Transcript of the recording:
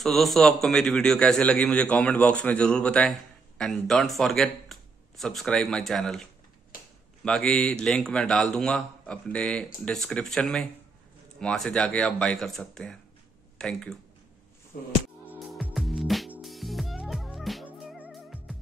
तो दोस्तों आपको मेरी वीडियो कैसे लगी मुझे कमेंट बॉक्स में ज़रूर बताएं and don't forget subscribe my channel. बाकी लिंक मैं डाल दूंगा अपने डिस्क्रिप्शन में, वहाँ से जाके आप बाय कर सकते हैं। Thank you.